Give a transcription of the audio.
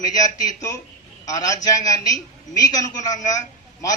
మెజార్టీతో ఆ రాజ్యాంగాన్ని మీకు అనుగుణంగా మా.